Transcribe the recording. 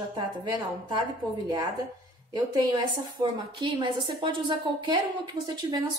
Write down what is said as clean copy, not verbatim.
Já tá, tá vendo? Ó, untada e polvilhada. Eu tenho essa forma aqui, mas você pode usar qualquer uma que você tiver na